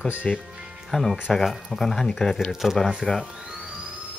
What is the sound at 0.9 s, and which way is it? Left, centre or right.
Speech, centre.